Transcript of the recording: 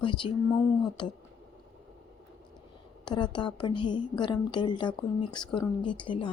भजी मऊ होतात. तर आता आपण हे गरम तेल टाकून मिक्स करून घेतलेलं.